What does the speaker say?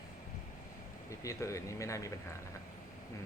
พี่ๆตัวอื่นนี่ไม่น่ามีปัญหานะฮะ